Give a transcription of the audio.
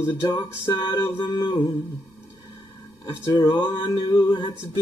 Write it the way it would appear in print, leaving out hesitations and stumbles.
The dark side of the moon. After all I knew had to be.